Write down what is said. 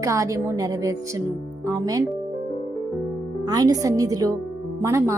కార్యము నెరవేర్చును. ఆమెన్. ఆయన సన్నిధిలో మన.